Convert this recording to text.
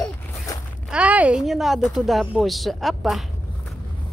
Ай, не надо туда больше. Апа.